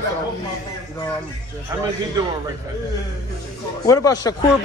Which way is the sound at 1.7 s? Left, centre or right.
Centre.